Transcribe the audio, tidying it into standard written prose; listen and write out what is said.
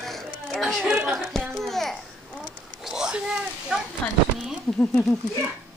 Don't punch me.